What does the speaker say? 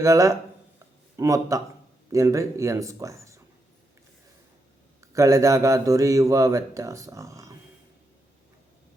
ಮೊತ್ತ ಏನ್ರಿ? N square. ಕಳೆದಾಗ ದೊರೆಯುವ ವ್ಯತ್ಯಾಸ.